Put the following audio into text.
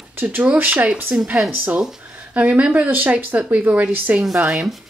To draw shapes in pencil, and remember the shapes that we've already seen by him.